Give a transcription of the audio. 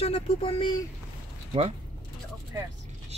Trying to poop on me? What? Paris.